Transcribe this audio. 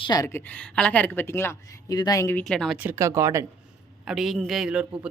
இருக்குது, அழகாக இருக்குது பார்த்தீங்களா? இதுதான் எங்கள் வீட்டில் நான் வச்சுருக்க கார்டன். அப்படியே இங்கே இதில் ஒரு பூ.